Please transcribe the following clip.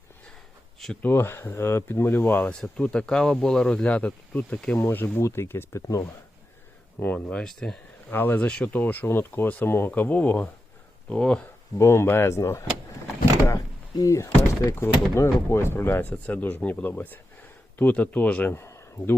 Чи то підмалювалося. Тут кава була розлята, тут таке може бути якесь пятно. Вон, бачите. Але за що того, що воно такого самого кавового, то бомбезно. Так, і бачите, як круто, одною рукою справляється, це дуже мені подобається. Тут теж.